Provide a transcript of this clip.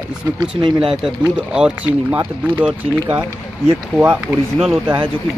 इसमें कुछ नहीं मिलाया जाता, दूध और चीनी, मात्र दूध और चीनी का ये खोआ ओरिजिनल होता है, जो कि।